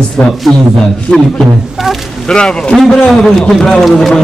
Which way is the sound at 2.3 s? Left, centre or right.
Centre.